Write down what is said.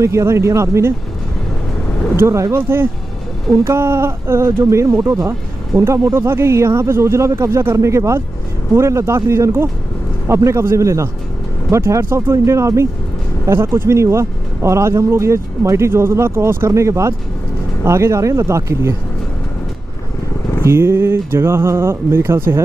किया था Indian army ने। जो राइवल थे उनका जो मेन मोटो था, उनका मोटो था कि यहाँ पे जोजिला पे कब्जा करने के बाद पूरे लद्दाख रीजन को अपने कब्ज़े में लेना। But hats off to Indian army, ऐसा कुछ भी नहीं हुआ। और आज हम लोग ये माइटी जोजिला क्रॉस करने के बाद आगे जा रहे हैं लद्दाख के लिए। ये जगह मेरे ख्याल से है।